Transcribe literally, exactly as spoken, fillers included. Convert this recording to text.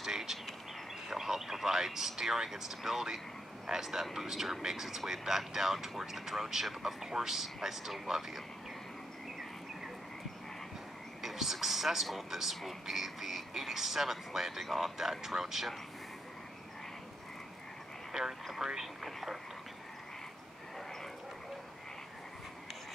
Stage. They'll help provide steering and stability as that booster makes its way back down towards the drone ship. Of course, I still love you. If successful, this will be the eighty-seventh landing on that drone ship. Fairing separation confirmed.